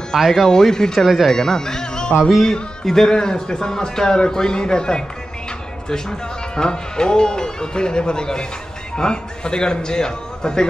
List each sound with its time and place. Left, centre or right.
0.1 s speech: centre
0.5 s a man's voice: centre
0.9 s speech: centre
1.3 s speech: centre
2.1 s speech: centre
2.4 s a man's voice: centre